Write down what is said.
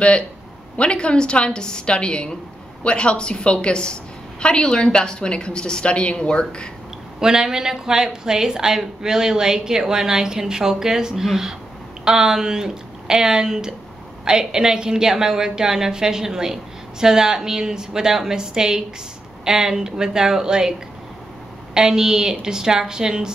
But when it comes time to studying, what helps you focus? How do you learn best when it comes to studying work? When I'm in a quiet place, I really like it when I can focus. And I can get my work done efficiently. So that means without mistakes and without like any distractions.